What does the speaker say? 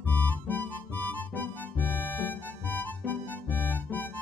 (no speech)